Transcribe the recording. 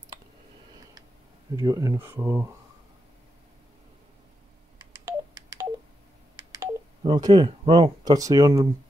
Radio info. Okay, well, that's the